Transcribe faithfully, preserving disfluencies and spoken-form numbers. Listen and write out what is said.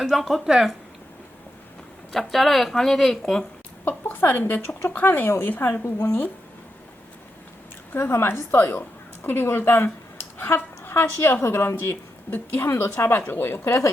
일단 겉에 짭짤하게 간이 돼 있고 퍽퍽살인데 촉촉하네요, 이 살 부분이. 그래서 맛있어요. 그리고 일단 핫, 핫이어서 그런지 느끼함도 잡아주고요. 그래서.